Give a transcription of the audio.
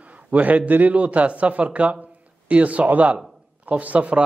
Waxay daliil u tahay safarka iyo socdaal, qof safra.